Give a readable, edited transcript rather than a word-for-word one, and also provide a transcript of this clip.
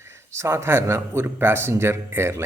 സാധാരണ ഒരു passenger airline.